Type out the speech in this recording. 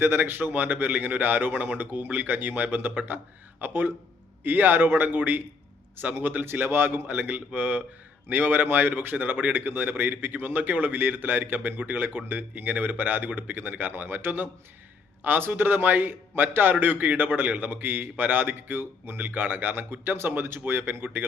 തന്നെ കൃഷ്ണകുമാറിന്റെ പേരിൽ ഇങ്ങനെ ഒരു ആരോപണമുണ്ട് കൂമ്പിളിൽ കഞ്ഞിയുമായി ബന്ധപ്പെട്ട. അപ്പോൾ ഈ ആരോപണം കൂടി സമൂഹത്തിൽ ചിലവാകും, അല്ലെങ്കിൽ നിയമപരമായ ഒരുപക്ഷെ നടപടിയെടുക്കുന്നതിനെ പ്രേരിപ്പിക്കും എന്നൊക്കെയുള്ള വിലയിരുത്തലായിരിക്കാം പെൺകുട്ടികളെ കൊണ്ട് ഇങ്ങനെ ഒരു പരാതി കൊടുപ്പിക്കുന്നതിന് കാരണമാണ്. മറ്റൊന്ന്, ആസൂത്രിതമായി മറ്റാരുടെയൊക്കെ ഇടപെടലുകൾ നമുക്ക് ഈ പരാതിക്ക് മുന്നിൽ കാണാം. കാരണം കുറ്റം സമ്മതിച്ചു പോയ പെൺകുട്ടികൾ.